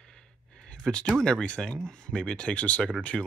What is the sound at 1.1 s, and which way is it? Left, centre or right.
Speech, centre.